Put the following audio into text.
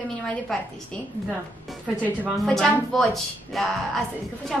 Pe mine mai departe, știi? Da. Făceai ceva în Făceam voci la asta, zic că făceam.